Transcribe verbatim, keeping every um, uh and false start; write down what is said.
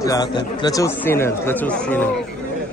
ثلاثة وستين ألف، ثلاثة وستين ألف.